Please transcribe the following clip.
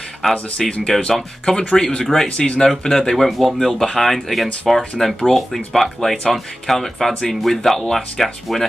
as the season goes on. Coventry, it was a great season opener. They went 1-0 behind against Forest and then brought things back late on. Cal McFadzean with that last gasp winner.